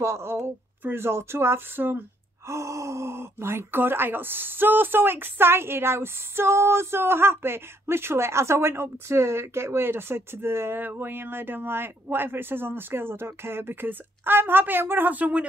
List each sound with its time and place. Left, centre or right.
0.0 s speech: right
2.4 s speech: right